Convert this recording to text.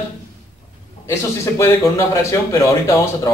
Eso sí se puede con una fracción, pero ahorita vamos a trabajar.